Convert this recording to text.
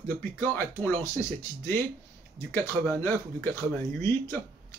Depuis quand a-t-on lancé cette idée du 89 ou du 88?